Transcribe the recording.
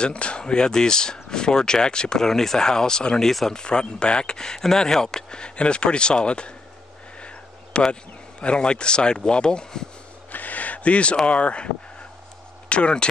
We had these floor jacks you put underneath the house, underneath on front and back, and that helped, and it's pretty solid. But I don't like the side wobble. These are 210.